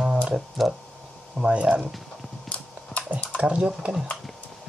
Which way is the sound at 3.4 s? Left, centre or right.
Right.